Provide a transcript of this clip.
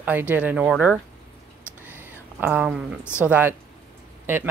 I did in order, so that it